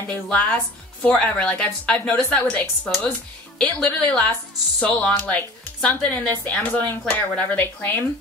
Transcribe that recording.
And they last forever. Like I've noticed that with Exposé, it literally lasts so long. Like something in this, the Amazonian clay or whatever they claim.